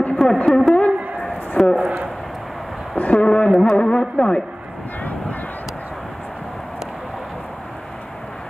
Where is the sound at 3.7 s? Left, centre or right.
Left.